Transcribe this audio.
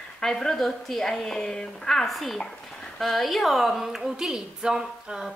Ai prodotti, ah sì, io utilizzo